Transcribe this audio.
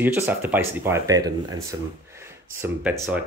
You just have to basically buy a bed and some bedside